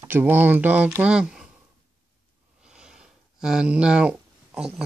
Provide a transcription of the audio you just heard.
The wiring diagram, and now I'm going